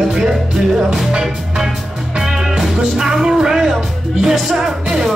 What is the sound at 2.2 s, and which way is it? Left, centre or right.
Music, centre.